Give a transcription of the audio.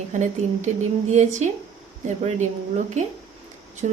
এখানে 3টে ডিম দিয়েছি। এরপরে ডিমগুলোকে ঝুরো